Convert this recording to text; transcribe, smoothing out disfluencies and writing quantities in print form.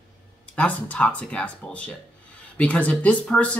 That's some toxic ass bullshit. Because if this person